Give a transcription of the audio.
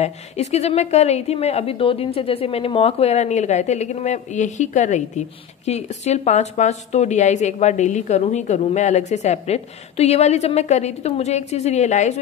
है। इसकी जब मैं कर रही थी, मैं अभी 2 दिन से जैसे मैंने मॉक वगैरह नहीं लगाए थे, लेकिन मैं यही कर रही थी कि स्टिल 5-5 तो DIs एक बार डेली करूँ ही करूँ मैं अलग से सेपरेट। तो ये वाली जब मैं कर रही थी तो मुझे एक चीज़ रियलाइज।